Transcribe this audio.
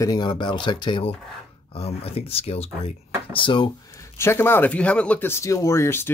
Sitting on a BattleTech table. I think the scale's great. So check them out. If you haven't looked at Steel Warrior